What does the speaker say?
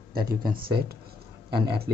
that you can set, and at